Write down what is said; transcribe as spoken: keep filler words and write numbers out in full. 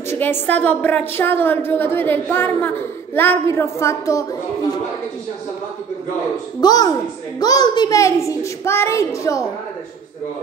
Che è stato abbracciato dal giocatore del Parma, l'arbitro ha fatto il gol, gol di Perisic, pareggio.